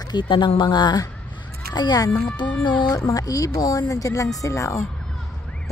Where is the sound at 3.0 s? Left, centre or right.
Left.